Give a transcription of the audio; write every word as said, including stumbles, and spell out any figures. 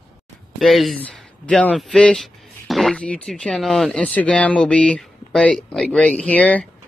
There's Dylan Fish. His YouTube channel and Instagram will be right, like right here.